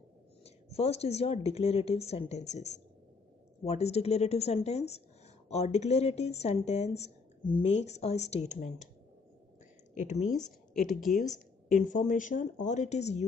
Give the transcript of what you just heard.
First is your declarative sentences. What is declarative sentence? A declarative sentence makes a statement. It means it gives information or it is